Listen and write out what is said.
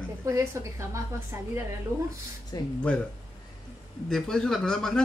Después de eso que jamás va a salir a la luz. Sí. Bueno, después de eso la crueldad más grande.